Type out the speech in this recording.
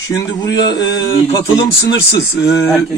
Şimdi buraya katılım sınırsız. Herkes.